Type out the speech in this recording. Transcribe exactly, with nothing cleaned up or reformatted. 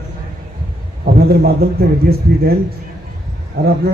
আপনাদের মাধ্যম থেকে ডিএসপি রেঞ্জ আর আপনারা।